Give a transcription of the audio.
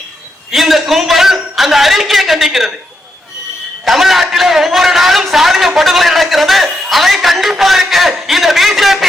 இந்த கும்பல் அந்த அறிக்கையை கண்டிக்கிறது. தமிழ்நாட்டிலே ஒவ்வொரு நாளும் சாதிய படுகொலை நடக்கிறது. அதை கண்டிப்பதற்கு இந்த பிஜேபி.